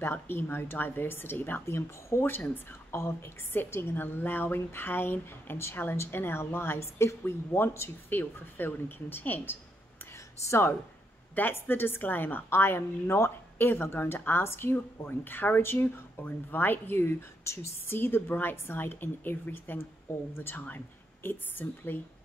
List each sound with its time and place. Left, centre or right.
0.0 s a woman's voice: left
2.2 s a woman's voice: left
10.4 s speech: left
11.3 s a woman's voice: left